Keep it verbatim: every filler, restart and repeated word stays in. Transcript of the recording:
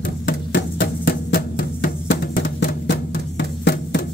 (no speech)